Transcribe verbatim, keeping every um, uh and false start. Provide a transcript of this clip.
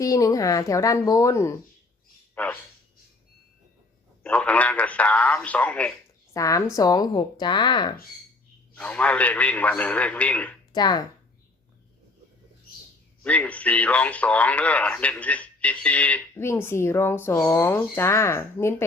สี่หนึ่งห้าแถวด้านบน ครับ แล้วข้างล่างก็สามสองหก สามสองหกจ้า เอามาเลขวิ่งมาเลยเลขวิ่ง จ้า วิ่งสี่รองสองเด้อเน้นที่ที่สี่ วิ่งสี่รองสองจ้า เน้นไป